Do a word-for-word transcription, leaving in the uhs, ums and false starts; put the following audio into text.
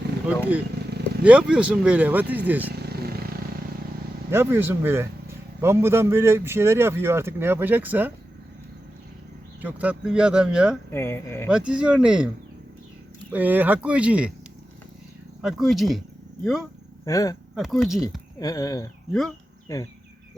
Okay. Ne yapıyorsun böyle? What is this? Ne yapıyorsun böyle? Bambudan böyle bir şeyler yapıyor artık ne yapacaksa. Çok tatlı bir adam ya. เออเออ What is your name? Eh, Hakuji. Hakuji. You? เออ Hakuji. เออเออ You? Evet.